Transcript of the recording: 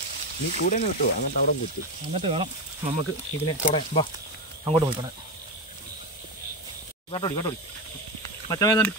നീ കൂടെ നിന്ന് കിട്ടുമോ? അങ്ങോട്ട് അവിടെ കുത്തു. എന്നിട്ട് വേണം നമുക്ക് ഇതിനെ കുടയാൻ. വാ, അങ്ങോട്ട് പോയിക്കോട്ടെ. കേട്ടോടി കേട്ടോടി. മറ്റേ.